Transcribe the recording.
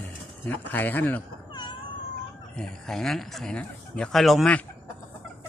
นะ ไขหั้นลูก เออ ไขนั้น ไขนั้น เดี๋ยวค่อยลงมา